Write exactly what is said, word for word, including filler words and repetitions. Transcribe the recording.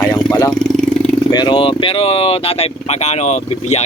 Sayang pala. Pero, pero tatay, pagkano bibigyan?